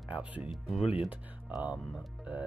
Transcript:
Absolutely brilliant.